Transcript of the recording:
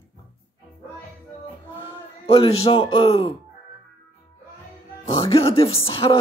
Oh les gens, oh. Regardez في الصحراء.